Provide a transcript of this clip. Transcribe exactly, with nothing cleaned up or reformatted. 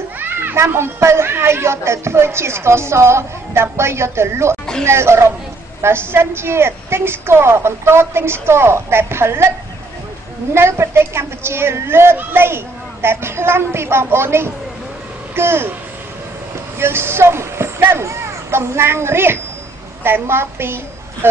ដាំអំពៅហើយយកទៅធ្វើជាស្ករសដើម្បីយកទៅលក់នៅអឺរ៉ុប។ បើសិនជាទិញស្ករបន្តទិញស្ករដែលផលិតនៅប្រទេសកម្ពុជាលើដីដែលប្លន់ពីបងប្អូននេះ គឺយើងសុំប្តឹងតំណាងរាស្ត្រដែលមកពី